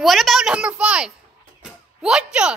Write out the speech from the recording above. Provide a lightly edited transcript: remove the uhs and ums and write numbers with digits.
What about number 5? What the?